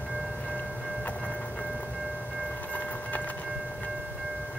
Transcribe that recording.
(no speech)